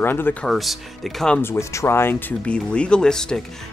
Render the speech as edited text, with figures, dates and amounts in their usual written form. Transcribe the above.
Under the curse that comes with trying to be legalistic.